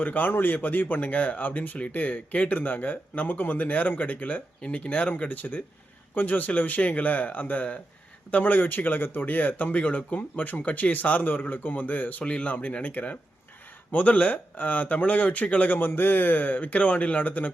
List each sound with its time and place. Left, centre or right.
0.0 s speech: left
12.2 s speech: left